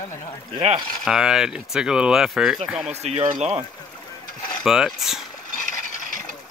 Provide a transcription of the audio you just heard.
Yeah. All right, it took a little effort. It's like almost a yard long. But.